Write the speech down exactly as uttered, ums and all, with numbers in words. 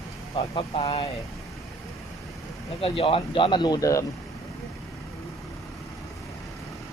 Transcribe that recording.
สอดเข้าไป แล้วก็ย้อนย้อนมารูเดิม